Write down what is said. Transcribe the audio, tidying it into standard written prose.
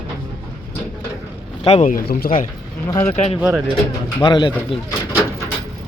काय भाव गेला तुमचं काय? माझं काय नाही, भरायला येतं. भरायला येतात तुम्ही.